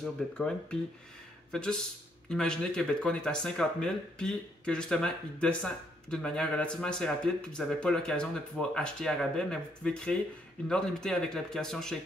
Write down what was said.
Bitcoin. Puis faites juste imaginer que Bitcoin est à 50 000, puis que justement il descend d'une manière relativement assez rapide, puis vous n'avez pas l'occasion de pouvoir acheter à rabais, mais vous pouvez créer une ordre limitée avec l'application.